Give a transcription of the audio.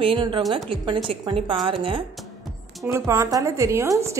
வேணுன்றவங்க கிளிக் பண்ணி செக் பண்ணி பாருங்கள். உங்களுக்கு பார்த்தாலே தெரியும்.